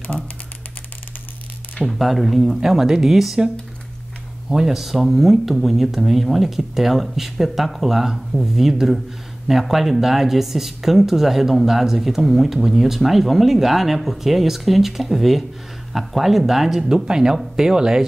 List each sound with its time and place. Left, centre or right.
1.9 s speech: centre
4.5 s speech: centre
4.7 s speech: centre
17.0 s speech: centre